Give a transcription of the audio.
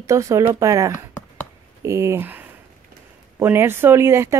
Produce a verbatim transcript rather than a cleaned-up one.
Solo para eh, poner sólida esta.